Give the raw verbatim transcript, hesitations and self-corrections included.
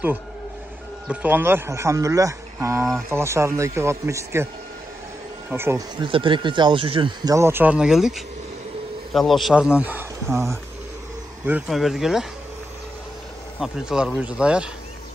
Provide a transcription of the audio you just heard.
Бир туугандар, альхамдулилля, Талас шаарында эки кабат мечитке ошол плита перекрытие алыш үчүн Жалал Абад шаарына келдик. Жалал Абад шаарынан буйрутма бердик эле. Плиталар буюрса даяр.